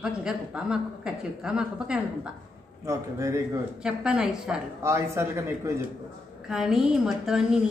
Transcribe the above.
కింకర కుప్ప మా కుక్క చిక్క మా కుప్ప కరణ్ కుంప. Okay, very good. చెప్పాను 5 సార్లు. 5 సార్లు కన్నా ఎక్కువే చెప్పు. కానీ మొత్తం అన్ని.